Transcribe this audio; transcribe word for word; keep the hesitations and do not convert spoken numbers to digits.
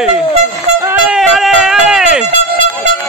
Allez, allez, allez.